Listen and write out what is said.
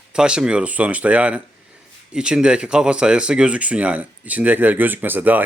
Taşımıyoruz sonuçta yani. İçindeki kafa sayısı gözüksün yani. İçindekiler gözükmese dahi.